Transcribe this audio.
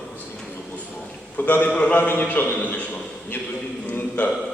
Скільки з обласного? По даній програмі нічого не надійшло. Ні тоді, ні. Так.